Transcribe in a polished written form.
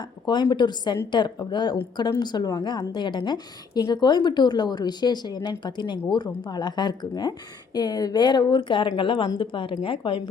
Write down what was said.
Coimbatore centre அப்படின்னா உக்கடம்னு சொல்லுவாங்க, அந்த இடங்க. எங்கள் கோயம்புத்தூரில் ஒரு விசேஷம் என்னென்னு பார்த்தீங்கன்னா, எங்கள் ஊர் ரொம்ப அழகாக இருக்குங்க. வேறு ஊர்க்காரங்கெல்லாம் வந்து பாருங்கள்.